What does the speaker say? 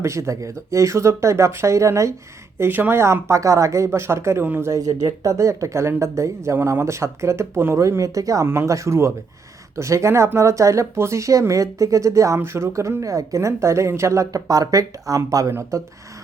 বেশি থাকে। তো এই সুযোগটাই ব্যবসায়ীরা নেয়। এই সময় আম পাকার আগেই বা সরকারি অনুযায়ী যে ডেটটা দেয়, একটা ক্যালেন্ডার দেয়, যেমন আমাদের সাতক্ষীরাতে 15ই মে থেকে আম ভাঙ্গা শুরু হবে। তো সেখানে আপনারা চাইলে 25শে মে থেকে যদি আম শুরু করেন, কেনেন, তাহলে ইনশাল্লাহ একটা পারফেক্ট আম পাবেন। অর্থাৎ